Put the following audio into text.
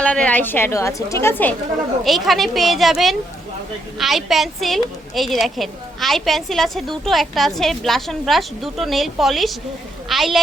কালারের eye shadow আছে, ঠিক আছে। এইখানে পেয়ে যাবেন I pencil, এই যে দেখেন I pencil আছে দুটো, একটা আছে ব্লাশন ব্রাশ, দুটো nail polish, I.